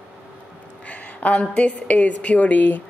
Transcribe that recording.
And this is purely